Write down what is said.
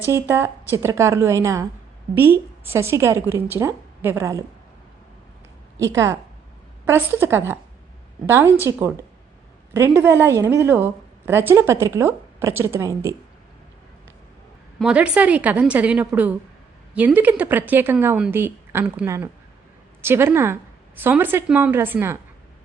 రచయిత, చిత్రకారులు అయిన బి శశి గారి గురించిన వివరాలు. ఇక ప్రస్తుత కథ డావించి కోడ్ 2008లో రచన పత్రికలో ప్రచురితమైంది. మొదటిసారి ఈ కథను చదివినప్పుడు ఎందుకింత ప్రత్యేకంగా ఉంది అనుకున్నాను. చివరన సోమర్సెట్ మామ్ రాసిన